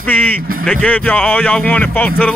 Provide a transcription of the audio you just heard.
Speed. They gave y'all all y'all wanted, fought to the